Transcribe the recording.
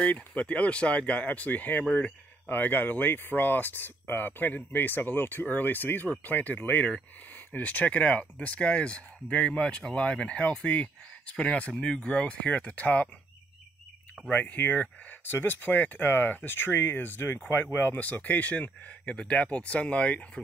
But the other side got absolutely hammered. I got a late frost, planted maybe stuff a little too early. So these were planted later. And just check it out. This guy is very much alive and healthy. He's putting out some new growth here at the top right here. So this plant, this tree is doing quite well in this location. You have the dappled sunlight from